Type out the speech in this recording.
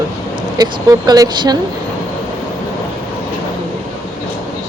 Export collection.